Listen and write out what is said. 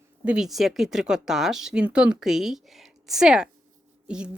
Дивіться, який трикотаж, він тонкий. Це